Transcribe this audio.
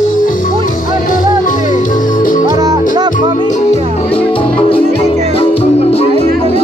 Muy agradable para la familia. Así que ahí tenemos.